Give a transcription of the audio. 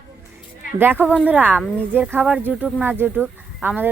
দেখো বন্ধুরা, নিজের খাবার জুটুক না জুটুক, আমাদের।